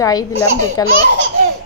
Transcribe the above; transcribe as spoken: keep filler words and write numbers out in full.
চাই দিলাম বিকালে।